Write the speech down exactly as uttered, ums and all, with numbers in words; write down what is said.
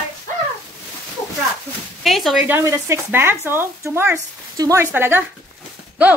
Ah! Oh, crap. Okay, so we're done with the six bags. So, two more. Two more talaga. Go!